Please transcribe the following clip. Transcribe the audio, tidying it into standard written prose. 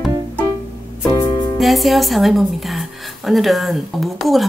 안녕하세요, 상의모입니다. 오늘은 묵국을.